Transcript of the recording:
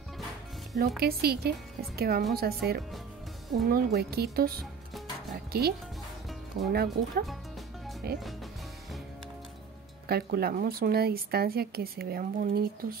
Lo que sigue es que vamos a hacer unos huequitos aquí con una aguja, ¿ves? Calculamos una distancia que se vean bonitos.